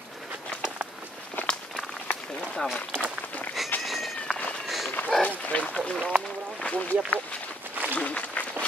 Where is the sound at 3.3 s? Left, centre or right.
Left.